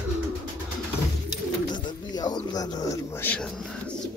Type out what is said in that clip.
Burada da bir yavrular var maşallah.